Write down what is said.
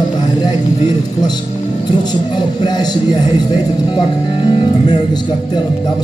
Hij rijdt in wereldklasse. Trots op alle prijzen die hij heeft weten te pakken. America's Got Talent, daar was.